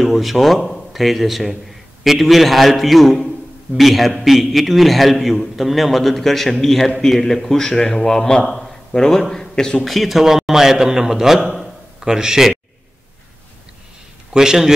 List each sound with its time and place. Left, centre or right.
0.0 s a man's voice: centre
8.5 s a sound: centre
8.9 s a man's voice: centre
9.8 s a man's voice: centre
14.3 s a man's voice: centre